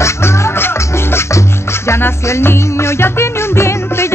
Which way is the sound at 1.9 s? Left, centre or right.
Left.